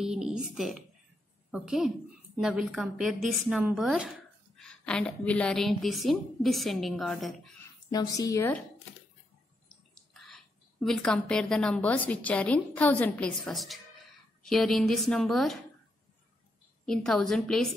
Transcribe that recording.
Is there. Okay, now we'll compare this number and we'll arrange this in descending order. Now see here, we'll compare the numbers which are in thousand place first. Here in this number, in thousand place.